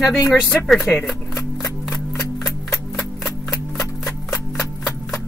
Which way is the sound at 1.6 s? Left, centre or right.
Centre.